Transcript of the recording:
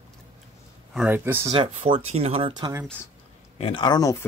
All right, this is at 1400 times, and I don't know if